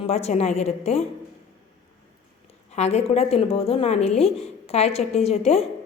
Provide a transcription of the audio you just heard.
ತುಂಬ ಚೆನ್ನಾಗಿರುತ್ತೆ. ಹಾಗೆ ಕೂಡ ತಿನ್ಬೋದು. ನಾನಿಲ್ಲಿ ಕಾಯಿ ಚಟ್ನಿ ಜೊತೆ.